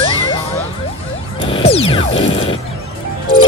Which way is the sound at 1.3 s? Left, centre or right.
Centre.